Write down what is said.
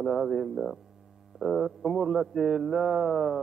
على هذه الأمور التي لا.